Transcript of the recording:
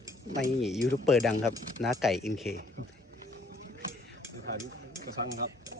ในยูทูบเบอร์ดังครับน้าไก่อินเค ถ่ายกระสังครับ